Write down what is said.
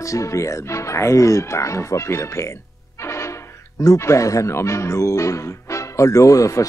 Altid været meget bange for Peter Pan. Nu bad han om nåde og lovede at.